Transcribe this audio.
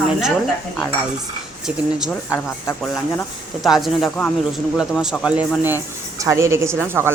ঝোল আর রাইস, চিকেনের ঝোল আর ভাতটা করলাম জানো তো। তার জন্য দেখো আমি রসুনগুলো তোমার সকালে মানে ছাড়িয়ে রেখেছিলাম সকালে।